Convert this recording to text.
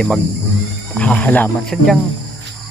Maghahalaman. Sadyang.